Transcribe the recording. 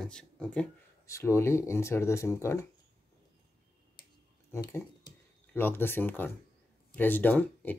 Okay, slowly insert the SIM card. Okay, lock the SIM card, press down, it.